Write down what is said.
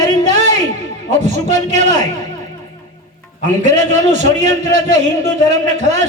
જાય, અપશુકન કહેવાય. અંગ્રેજોનું ષડયંત્ર છે હિન્દુ ધર્મને ખલાસ.